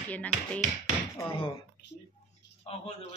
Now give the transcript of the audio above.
Yan ang tape. Oo.